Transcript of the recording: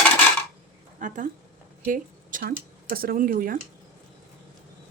आता हे छान पसरवून घेऊया.